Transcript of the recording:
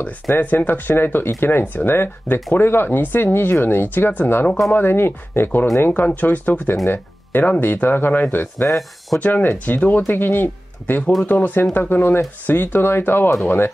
ですね、選択しないといけないんですよね。で、これが2024年1月7日までに、この年間チョイス特典ね、選んでいただかないとですね、こちらね、自動的にデフォルトの選択のね、スイートナイトアワードがね、